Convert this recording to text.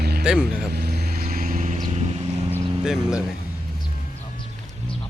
เต็มนะครับ เต็มเลย